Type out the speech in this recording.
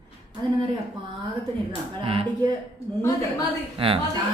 അതിനെന്നറിയാ പാകത്തിനിരുന്ന അപ്പൊ ഡാഡിക്ക് മുങ്ങി. മതി.